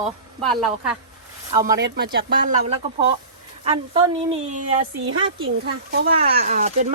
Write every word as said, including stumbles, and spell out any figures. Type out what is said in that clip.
บ้านเราค่ะ เอาเมล็ดมาจากบ้านเราแล้วก็เพาะ อันต้นนี้มีสี่ห้ากิ่งค่ะ เพราะว่าอ่าเป็น